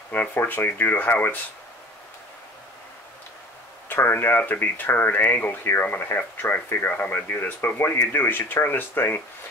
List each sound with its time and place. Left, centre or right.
0.1 s speech: left
3.9 s speech: left